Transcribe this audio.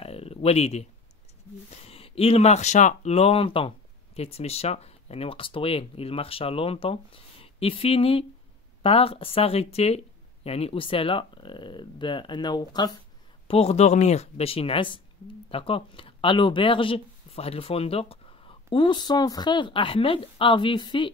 والديه. Il marcha longtemps، كيتمشى يعني وقت طويل. Il marcha longtemps et finit par s'arrêter، يعني وسالا بأنه وقف، pour dormir، باش ينعس، d'accord، à l'auberge، في واحد الفندق، où son frère Ahmed avait fait.